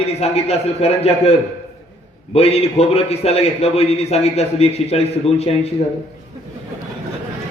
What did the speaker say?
सांगितलं असेल करंजा कर. बहिणीने खोबरं किसायला घेतलं, बहिणीने सांगितलं असेल 140 280 झालं.